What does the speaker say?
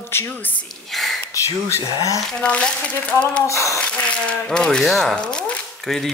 Juicy. Juicy, hè? En dan leg je dit allemaal Oh ja. Zo. Kun je die